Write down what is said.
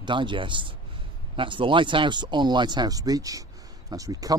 Digest. That's the lighthouse on Lighthouse Beach. As we come